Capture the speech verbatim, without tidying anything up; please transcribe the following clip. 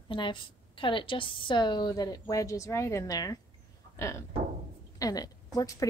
And I've cut it just so that it wedges right in there, um, and it works pretty